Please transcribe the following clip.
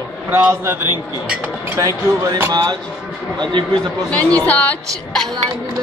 Prázdné drinky. Thank you very much. A děkuji za pozornost. Není zač.